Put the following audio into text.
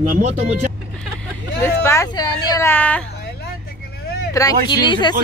La moto, muchacha. Despacio, Daniela. Tranquilícese.